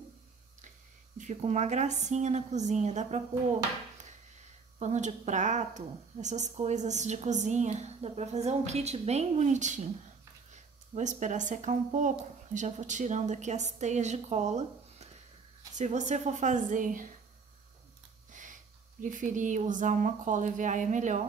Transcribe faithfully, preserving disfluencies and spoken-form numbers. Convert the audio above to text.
E fica uma gracinha na cozinha. Dá pra pôr pano de prato, essas coisas de cozinha. Dá pra fazer um kit bem bonitinho. Vou esperar secar um pouco, já vou tirando aqui as teias de cola. Se você for fazer, preferir usar uma cola E V A é melhor.